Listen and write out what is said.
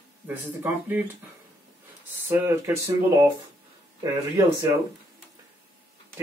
This is the complete circuit symbol of a real cell.